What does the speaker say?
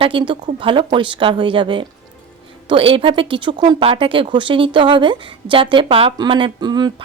কিন্তু খুব ভালো পরিষ্কার হয়ে যাবে। তো এইভাবে কিছুক্ষণ পাটাকে ঘষে নিতে হবে যাতে পা মানে।